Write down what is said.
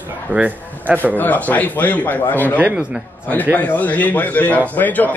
Deixa eu ver. É, são gêmeos, né? São gêmeos. Olha, pai, olha os gêmeos, gêmeos. Banho de hotel.